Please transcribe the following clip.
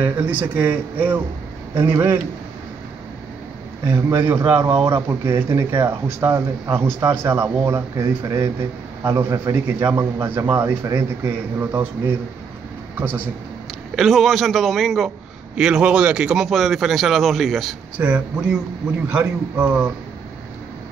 Él dice que el nivel es medio raro ahora porque él tiene que ajustarse a la bola, que es diferente, a los referees que llaman las llamadas diferentes que en los Estados Unidos, cosas así. Él jugó en Santo Domingo y el juego de aquí. ¿Cómo puede diferenciar las dos ligas? So, how do you